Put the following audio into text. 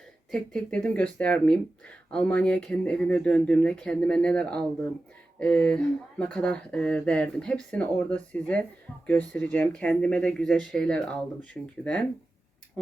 Tek tek dedim göstermeyeyim. Almanya'ya kendi evime döndüğümde kendime neler aldım, ne kadar verdim. Hepsini orada size göstereceğim. Kendime de güzel şeyler aldım çünkü ben.